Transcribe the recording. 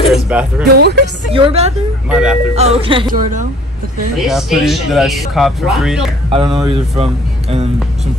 There's bathroom. Yours? Your bathroom? My bathroom. Oh, okay. Jordo, the fit. I got hoodie that I copped for free. I don't know where these are from, and some.